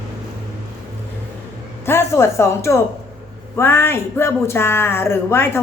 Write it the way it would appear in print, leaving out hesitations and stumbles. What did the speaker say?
ถ้าสวดสองจบ ไหว้เพื่อบูชาหรือไหว้ถ